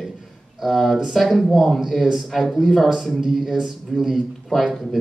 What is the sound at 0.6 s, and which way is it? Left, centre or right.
Speech, centre.